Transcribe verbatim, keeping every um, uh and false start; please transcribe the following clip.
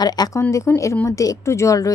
আর এখন দেখুন এর মধ্যে একটু জল রয়েছে।